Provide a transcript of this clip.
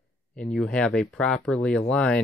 and you have a properly aligned